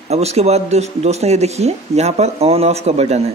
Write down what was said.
अब उसके बाद दोस्तों ये देखिए यहाँ पर ऑन ऑफ का बटन है।